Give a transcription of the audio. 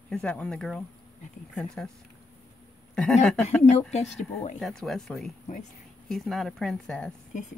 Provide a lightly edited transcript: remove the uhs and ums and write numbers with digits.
Is that one the girl? I think Princess? So. Nope, nope, that's the boy. That's Wesley. Wesley. He's not a princess. This